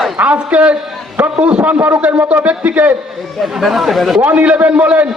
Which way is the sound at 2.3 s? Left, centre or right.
Right.